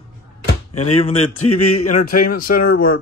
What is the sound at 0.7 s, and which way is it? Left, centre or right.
Door, left.